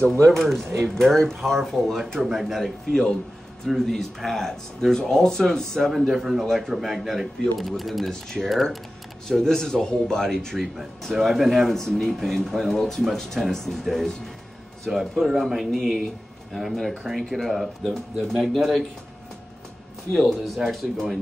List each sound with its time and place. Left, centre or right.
0.3 s speech: centre
2.2 s speech: centre
2.6 s speech: centre
10.6 s speech: centre
20.1 s speech: centre